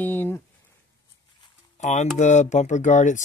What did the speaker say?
On the bumper guard